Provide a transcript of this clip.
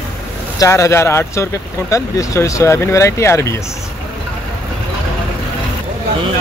4800 रुपये प्रति quintal, 2024 soybean variety RBS.